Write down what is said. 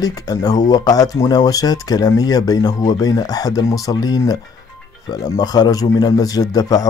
أنه وقعت مناوشات كلامية بينه وبين أحد المصلين، فلما خرجوا من المسجد دفع.